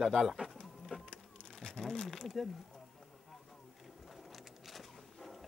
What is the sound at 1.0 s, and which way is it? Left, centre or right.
Music, left.